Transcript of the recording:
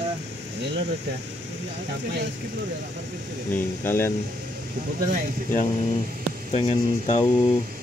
Ini lur udah sampai. Nih kalian Diputer lagi. Yang pengen tahu.